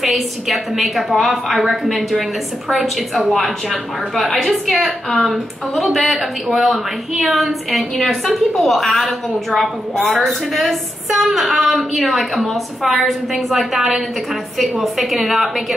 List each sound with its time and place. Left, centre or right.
0.0 s a woman's voice: centre
9.9 s a woman's voice: left
10.2 s a woman's voice: centre